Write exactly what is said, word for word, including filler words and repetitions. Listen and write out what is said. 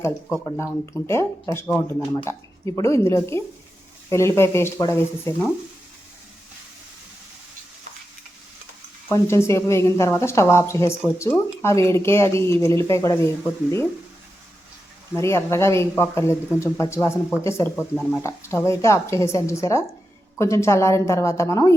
కలుపుకోకుండా ఉంటుంటే ఫ్రెష్గా ఉంటుందన్నమాట. ఇప్పుడు ఇందులోకి వెల్లుల్లిపాయ పేస్ట్ కూడా వేసేసాను. కొంచెం సేపు వేగిన తర్వాత స్టవ్ ఆఫ్ చేసేసుకోవచ్చు. ఆ వేడికే అది వెల్లుల్లిపాయ కూడా వేగిపోతుంది. మరి ఎర్రగా వేగిపోక్కర్లేదు, కొంచెం పచ్చివాసన పోతే సరిపోతుంది అనమాట. స్టవ్ అయితే ఆఫ్ చేసేసాను చూసారా. కొంచెం చల్లారిన తర్వాత మనం.